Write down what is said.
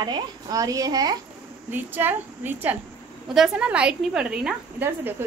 अरे और ये है रिचल, रिचल उधर से ना लाइट नहीं पड़ रही ना, इधर से देखो।